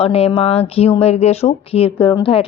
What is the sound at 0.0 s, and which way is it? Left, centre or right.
Speech, left.